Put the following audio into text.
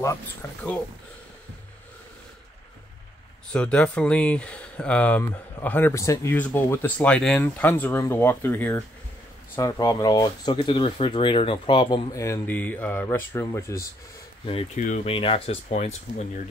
Up. It's kind of cool. So definitely 100% usable with the slide in. Tons of room to walk through here. It's not a problem at all. Still get to the refrigerator, no problem. And the restroom, which is, you know, your two main access points when you're